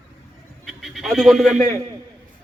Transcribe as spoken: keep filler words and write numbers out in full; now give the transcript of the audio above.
അതുകൊണ്ട് തന്നെ.